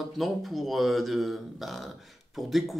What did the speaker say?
Maintenant pour découvrir.